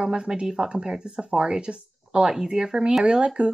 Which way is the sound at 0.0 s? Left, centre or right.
Right.